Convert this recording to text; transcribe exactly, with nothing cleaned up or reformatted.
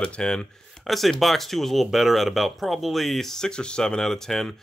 Of ten. I'd say box two was a little better at about probably six or seven out of ten.